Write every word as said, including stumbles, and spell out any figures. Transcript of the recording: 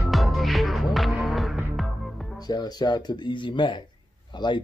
Shout out, shout out to the Easy Mac. I like.